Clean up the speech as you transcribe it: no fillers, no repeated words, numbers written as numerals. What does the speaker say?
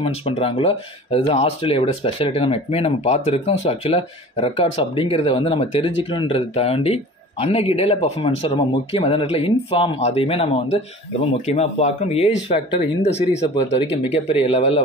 Performance பண்ணுறாங்களோ அதுதான் ஆஸ்திரேலியாவோட speciality. நம்ம எப்பவுமே நம்ம பார்த்துருக்கோம். ஸோ ஆக்சுவலாக ரெக்கார்ட்ஸ் அப்படிங்கிறத வந்து நம்ம தெரிஞ்சுக்கணுன்றதை தாண்டி அன்னைக்கு டேல பர்ஃபார்மன்ஸும் ரொம்ப முக்கியம். அதே நேரத்தில் இன்ஃபார்ம் அதையுமே நம்ம வந்து ரொம்ப முக்கியமாக பார்க்கணும். ஏஜ் ஃபேக்டர் இந்த சீரீஸை பொறுத்த வரைக்கும் மிகப்பெரிய லெவலில்.